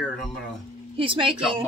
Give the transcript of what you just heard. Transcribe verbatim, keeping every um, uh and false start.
I'm gonna He's making.